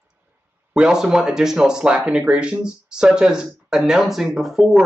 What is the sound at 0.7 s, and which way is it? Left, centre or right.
Speech, centre.